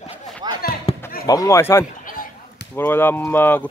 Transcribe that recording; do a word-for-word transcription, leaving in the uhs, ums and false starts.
Bóng ngoài sân. Vừa rồi là.